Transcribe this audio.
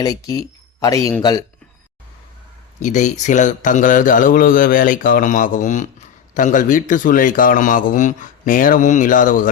நிலைக்கு அடையுங்கள். இதை சிலர் தங்களது அலுவலக வேலை காரணமாகவும் தங்கள் வீட்டு சூழ்நிலை காரணமாகவும் நேரமும் இல்லாதவர்கள்.